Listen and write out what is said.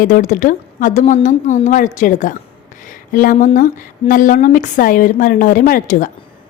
ചെയ്ത് കൊടുത്തിട്ട് അതും ഒന്ന് വഴറ്റിയെടുക്കുക. എല്ലാം ഒന്ന് നല്ലോണം മിക്സായി വരണവരെ വഴറ്റുക.